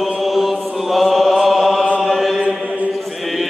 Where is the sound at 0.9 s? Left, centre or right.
Centre.